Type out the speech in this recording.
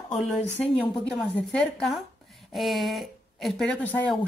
Os lo enseño un poquito más de cerca. Espero que os haya gustado.